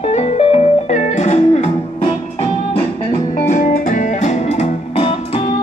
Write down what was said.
(no speech)